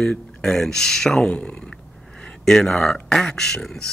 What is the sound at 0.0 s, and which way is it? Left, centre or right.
Speech, centre.